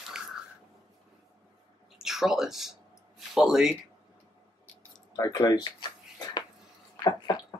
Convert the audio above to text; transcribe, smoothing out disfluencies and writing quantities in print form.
Trotters. What league? No clues.